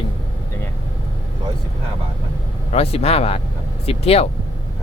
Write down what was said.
ยังไง 115 บาทมั้ง 115 บาท 10 เที่ยว